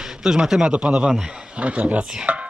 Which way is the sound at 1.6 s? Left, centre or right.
Right.